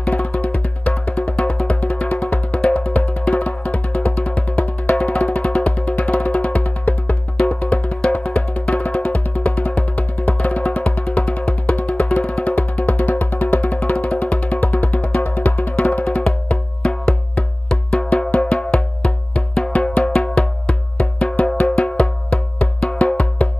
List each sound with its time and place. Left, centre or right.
0.0 s music: left
17.6 s music: centre